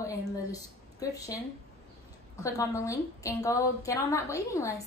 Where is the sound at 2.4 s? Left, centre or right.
Centre.